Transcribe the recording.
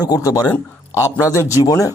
করতে পারেন, আপনাদের জীবনে।